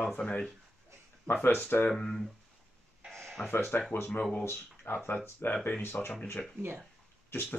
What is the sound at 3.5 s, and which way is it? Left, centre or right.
Speech, left.